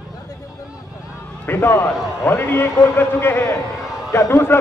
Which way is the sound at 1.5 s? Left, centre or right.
Left.